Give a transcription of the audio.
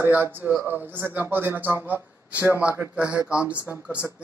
आज जैसे एग्जांपल देना चाहूँगा, शेयर मार्केट का है काम जिसमें हम कर सकते हैं।